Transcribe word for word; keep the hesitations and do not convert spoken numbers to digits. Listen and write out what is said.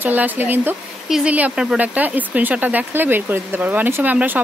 চলে আসলে কিন্তু ইজিলি আপনার প্রোডাক্টটা স্ক্রিনশটটা দেখালে বের করে দিতে পারবো। অনেক সময় আমরা সব।